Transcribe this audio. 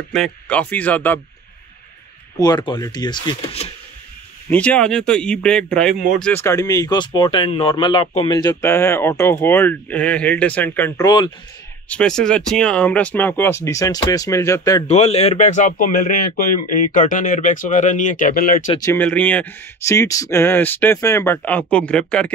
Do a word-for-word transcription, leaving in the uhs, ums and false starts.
सकते हैं, काफ़ी ज़्यादा पुअर क्वालिटी है इसकी। नीचे आ जाए तो ई break, drive modes इस गाड़ी में eco sport and normal आपको मिल जाता है। Auto hold, hill descent control, spaces अच्छी हैं। आर्मरेस्ट में आपके पास डिसेंट स्पेस मिल जाता है। डुअल एयरबैग्स आपको मिल रहे हैं, कोई कर्टन एयरबैग्स वगैरह नहीं है। कैबिन लाइट्स अच्छी मिल रही हैं। सीट्स स्टिफ हैं बट आपको ग्रिप करके।